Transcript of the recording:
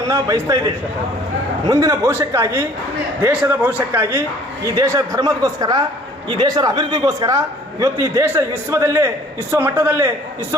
ಬಯಸ್ತಾ ಇದೆ. ಮುಂದಿನ ಭವಿಷ್ಯಕ್ಕಾಗಿ, ದೇಶದ ಭವಿಷ್ಯಕ್ಕಾಗಿ, ಈ ದೇಶದ ಧರ್ಮದಗೋಸ್ಕರ, ಈ ದೇಶದ ಅಭಿವೃದ್ಧಿಗೋಸ್ಕರ, ಇವತ್ತು ಈ ದೇಶ ವಿಶ್ವದಲ್ಲೇ, ವಿಶ್ವ ಮಟ್ಟದಲ್ಲೇ ವಿಶ್ವ.